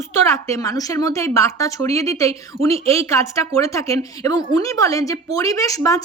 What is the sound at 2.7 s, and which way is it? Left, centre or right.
Speech, centre.